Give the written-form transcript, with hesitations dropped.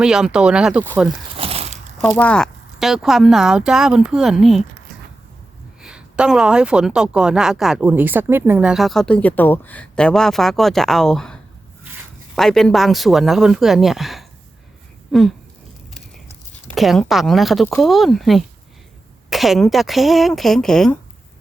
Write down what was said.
ไม่ยอมโตนะคะ ทุกคน เพราะว่าเจอความหนาวจ้าเพื่อนๆนี่ ต้องรอให้ฝนตกก่อนนะ อากาศอุ่นอีกสักนิดนึงนะคะเขาถึงจะโต แต่ว่าฟ้าก็จะเอา ไปเป็นบางส่วนนะคะเพื่อนๆเนี่ย แข็งปังนะคะ ทุกคนนี่ แข็งจะแข็งแข็งแข็ง